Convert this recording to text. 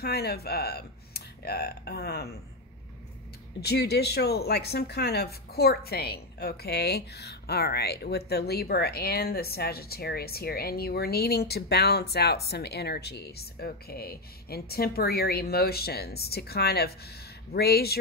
Kind of judicial, like some kind of court thing, okay? All right, with the Libra and the Sagittarius here, and you were needing to balance out some energies, okay, and temper your emotions to kind of raise